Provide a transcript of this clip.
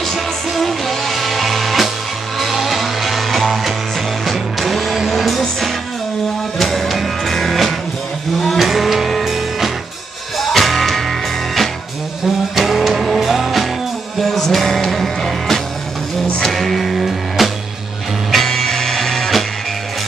Deixa sangrar. Sempre ter o céu aberto ainda doeu. E quando há um deserto atardecer.